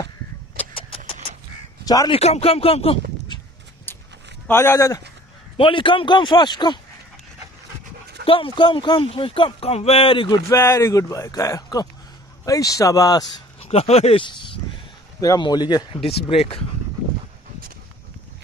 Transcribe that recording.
Charlie come come come come, आजा आजा आजा। Molly come come fast, come come come come come come, very good very good boy, come. ऐ शाबाश। देखा मोली के disc brake.